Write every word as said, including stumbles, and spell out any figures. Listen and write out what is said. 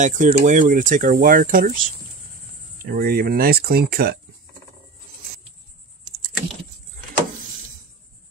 That cleared away, we're gonna take our wire cutters and we're gonna give a nice clean cut.